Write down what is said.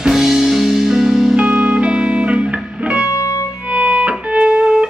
(no speech)